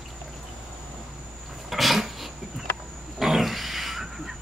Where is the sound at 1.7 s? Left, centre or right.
Centre.